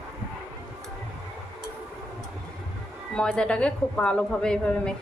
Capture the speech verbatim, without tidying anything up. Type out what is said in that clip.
ময়দাটাকে খুব ভালোভাবে এইভাবে মেখে।